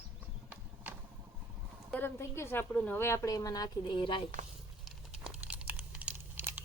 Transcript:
ગરમ થઈ ગયું છે આપણું ને હવે આપણે એમાં નાખી દઈએ રાઈ.